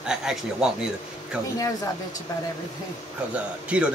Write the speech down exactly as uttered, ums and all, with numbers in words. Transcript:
I, actually, I won't either. Because he knows I bitch about everything. Because uh, Tito.